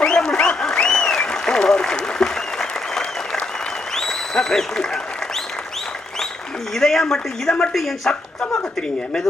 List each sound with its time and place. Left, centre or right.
0.0 s applause: left
6.7 s a woman's voice: centre